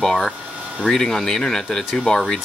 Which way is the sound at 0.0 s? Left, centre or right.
Centre.